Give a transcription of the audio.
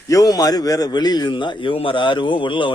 യവന്മാര് വേറെ വെളിയിൽ നിന്ന യവന്മാർ ആരോ വെള്ളം.